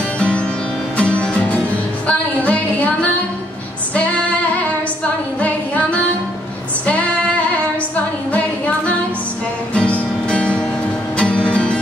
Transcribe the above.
Funny lady on the stairs, funny lady on the stairs, funny lady on the stairs.